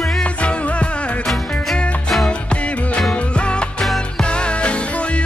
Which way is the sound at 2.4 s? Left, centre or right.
Left.